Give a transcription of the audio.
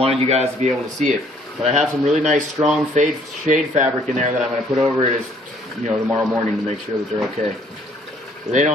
Wanted you guys to be able to see it. But I have some really nice strong shade fabric in there that I'm going to put over it as, you know, tomorrow morning to make sure that they're okay. They don't.